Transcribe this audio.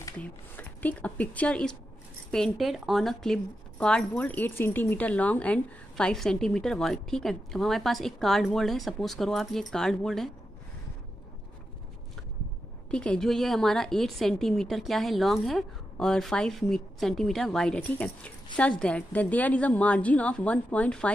हैं। ठीक, a picture is painted on a clip cardboard 8 centimetre long and 5 centimetre wide. ठीक है, अब हमारे पास एक कार्डबोर्ड है, सपोज करो आप ये कार्डबोर्ड है, ठीक है, जो ये हमारा 8 सेंटीमीटर क्या है, लॉन्ग है और 5 सेंटीमीटर वाइड है। ठीक है, such that there is a margin of 1.5।